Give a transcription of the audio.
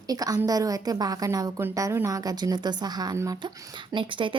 ఇక అందరూ అయితే బాగా నవ్వుకుంటారు, నాగార్జునతో సహా అనమాట. నెక్స్ట్ అయితే.